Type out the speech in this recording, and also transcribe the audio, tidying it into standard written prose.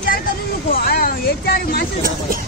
विचार करू नको. हे चार मातशें.